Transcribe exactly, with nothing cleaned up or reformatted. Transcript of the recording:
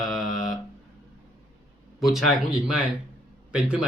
บุตรชายของหญิงม่ายเป็นขึ้นมา